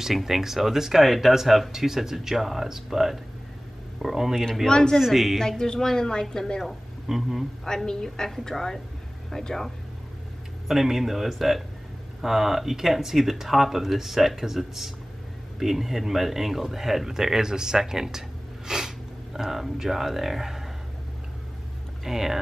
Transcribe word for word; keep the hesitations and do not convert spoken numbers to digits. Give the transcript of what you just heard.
Interesting thing. So this guy does have two sets of jaws, but we're only gonna be able to One's in the, see. like there's one in like the middle. Mm-hmm. I mean, you, I could draw it. I draw. What I mean though is that uh, you can't see the top of this set 'cause it's being hidden by the angle of the head, but there is a second um, jaw there. And